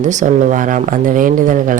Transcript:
சொல்லுவாராம். அந்த வேண்டுதல்களை.